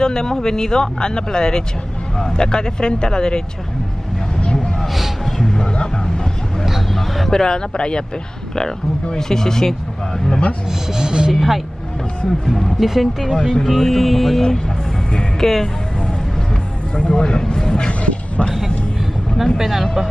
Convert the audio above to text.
Donde hemos venido, anda para la derecha. De acá de frente a la derecha. Pero anda para allá, pe, claro. Sí, sí, sí. ¿No más? Sí, sí, sí. Hi. De frente, de frente. ¿Qué? Dan pena los pájaros.